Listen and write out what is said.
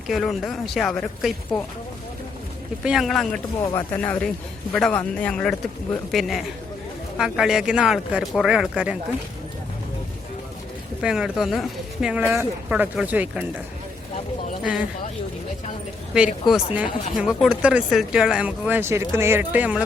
ഉണ്ട്. പക്ഷെ അവരൊക്കെ ഇപ്പോൾ ഞങ്ങൾ അങ്ങോട്ട് പോവാതെ തന്നെ അവർ ഇവിടെ വന്ന് ഞങ്ങളടുത്ത് പിന്നെ ആ കളിയാക്കുന്ന ആൾക്കാർ, കുറേ ആൾക്കാർ ഞങ്ങൾക്ക് ഇപ്പോൾ ഞങ്ങളടുത്ത് വന്ന് ഞങ്ങൾ പ്രൊഡക്റ്റുകൾ ചോദിക്കുന്നുണ്ട്. വെരിക്കോസിന് നമുക്ക് കൊടുത്ത റിസൾട്ടുകൾ നമുക്ക് ശരിക്കും നേരിട്ട് നമ്മൾ.